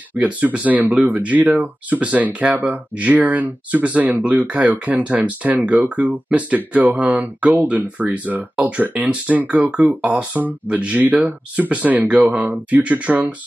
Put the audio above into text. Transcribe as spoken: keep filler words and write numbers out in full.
We got Super Saiyan Blue Vegito, Super Saiyan Cabba, Jiren, Super Saiyan Blue Kaioken times ten Goku, Mystic Gohan, Golden Frieza, Ultra Instinct Goku, awesome, Vegeta, Super Saiyan Gohan, Future Trunks,